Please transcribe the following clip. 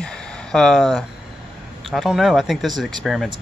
I don't know. I think this experiment's